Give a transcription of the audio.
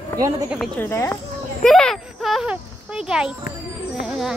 You wanna take a picture there? Wait, guys.